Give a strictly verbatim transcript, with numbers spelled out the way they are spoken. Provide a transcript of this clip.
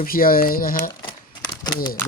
เพียวๆเลยนะฮะ นี่